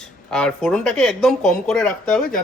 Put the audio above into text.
আর ফোড়নটাকে একদম কম করে রাখতে হবে।